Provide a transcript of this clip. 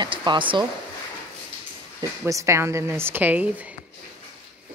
Fossil that was found in this cave.